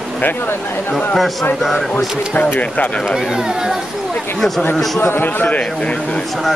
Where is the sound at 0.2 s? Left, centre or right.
Left.